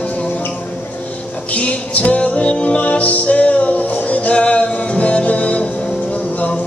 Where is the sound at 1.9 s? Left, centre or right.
Left.